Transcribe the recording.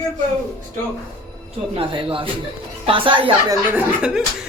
Stop. Chop ના થાય તો આવશે, પાછા આવીએ આપણે અંદર.